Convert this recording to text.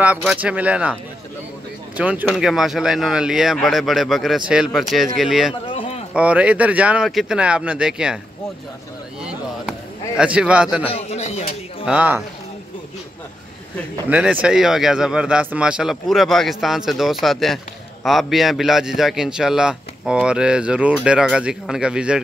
आपको अच्छे मिले ना? चुन चुन के माशाल्लाह इन्होंने लिए हैं बड़े बड़े बकरे सेल परचेज के लिए। और इधर जानवर कितना है आपने देखे हैं? बहुत जानवर है, यही बात है। अच्छी बात है ना? हाँ, नहीं, सही हो गया, ज़बरदस्त माशाल्लाह। पूरे पाकिस्तान से दोस्त आते हैं, आप भी हैं बिला झिझक इंशाल्लाह, और ज़रूर डेरा गाजी खान का विज़िट।